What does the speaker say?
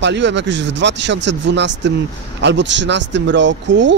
Paliłem jakoś w 2012 albo 2013 roku.